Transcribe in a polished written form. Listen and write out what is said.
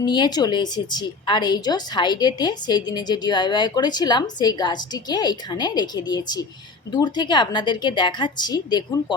নিয়ে চলে এসেছি। আর এই যে সাইডেতে সেই দিনে যে ডিআইওয়াই করেছিলাম সেই গাছটিকে এইখানে রেখে দিয়েছি। দূর থেকে আপনাদেরকে দেখাচ্ছি, দেখুন।